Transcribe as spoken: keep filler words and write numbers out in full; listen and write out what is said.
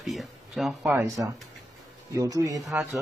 笔，这样画一下，有助于它折。